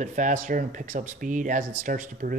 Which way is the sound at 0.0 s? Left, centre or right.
Right.